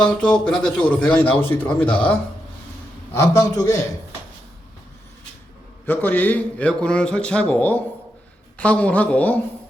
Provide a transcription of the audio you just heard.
쪽 베란다 쪽으로 배관이 나올 수 있도록 합니다. 안방 쪽에 벽걸이 에어컨을 설치하고 타공을 하고.